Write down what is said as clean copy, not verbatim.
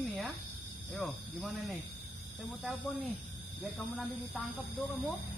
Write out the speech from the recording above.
Ini ya. Ayo, gimana nih? Saya mau telepon nih, biar kamu nanti ditangkap tuh kamu.